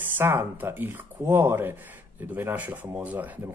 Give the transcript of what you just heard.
60, il cuore dove nasce la famosa